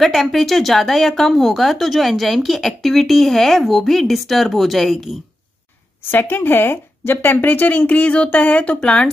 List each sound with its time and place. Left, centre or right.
0.0 s speech: centre
6.0 s speech: left